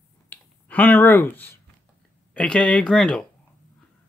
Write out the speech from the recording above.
Hunter Rose, aka Grendel.